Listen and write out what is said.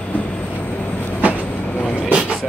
187.